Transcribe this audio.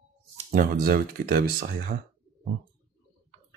ناخد زاوية كتابي الصحيحة.